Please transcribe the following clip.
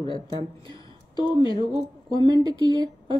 है। तो मेरे को कमेंट किए और।